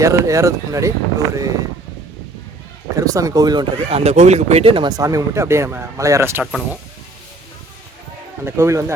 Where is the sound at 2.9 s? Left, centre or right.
Right.